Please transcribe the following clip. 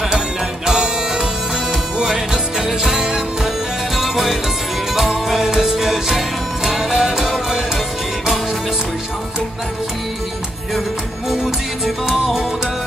Voilà ce que j'aime, tralala, voilà ce qui est bon. Voilà ce que j'aime, tralala, voilà ce qui est bon. J'aperçois Jean-Claude Marquis, le plus maudit du monde.